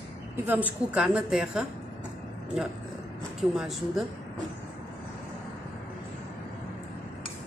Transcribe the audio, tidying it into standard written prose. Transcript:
E vamos colocar na terra, aqui uma ajuda.